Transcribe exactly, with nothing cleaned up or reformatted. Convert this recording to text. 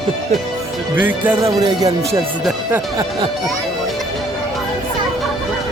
Büyükler de buraya gelmiş hepsi de.